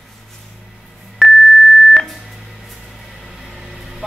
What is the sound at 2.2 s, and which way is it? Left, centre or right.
Vehicle, centre.